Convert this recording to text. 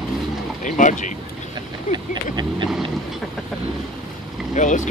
Ain't my Jeep. Hell, this